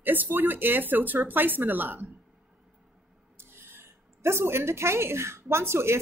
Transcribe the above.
is for your air filter replacement alarm. This will indicate once your air